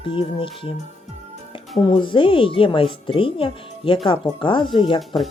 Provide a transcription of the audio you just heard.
Півники. У музеї є майстриня, яка показує, як